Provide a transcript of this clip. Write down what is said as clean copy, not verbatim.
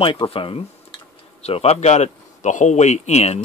Microphone. So if I've got it the whole way in,